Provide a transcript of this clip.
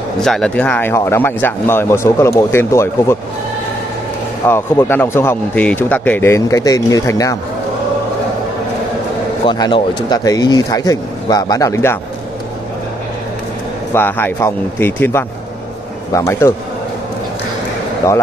Giải lần thứ hai họ đã mạnh dạn mời một số câu lạc bộ tên tuổi khu vực. Ở khu vực Nam Đồng sông Hồng thì chúng ta kể đến cái tên như Thành Nam. Còn Hà Nội chúng ta thấy như Thái Thịnh và Bán đảo Linh Đàm. Và Hải Phòng thì Thiên Văn và Máy Tử. Đó là.